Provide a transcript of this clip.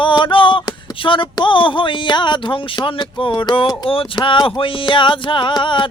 সর্প হইয়া ধ্বংসন করো, ওঝা হইয়া ঝাড়।